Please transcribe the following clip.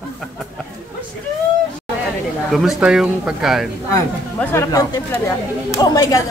Kumusta yung pagkain? Masarap yung timpla niya. Oh my God.